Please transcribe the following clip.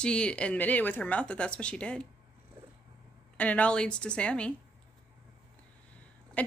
She admitted with her mouth that that's what she did. And it all leads to Sammy. I